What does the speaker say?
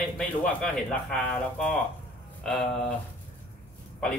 ไม่รู้อ่ะก็เห็นราคาแล้วก็ ปริ